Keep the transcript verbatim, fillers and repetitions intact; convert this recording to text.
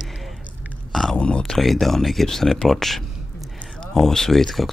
A unutra ide one gipsane ploče. Ovo su, vidite kako.